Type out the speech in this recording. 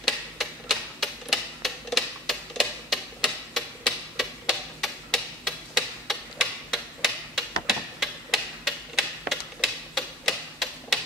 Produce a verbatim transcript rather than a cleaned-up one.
(no speech)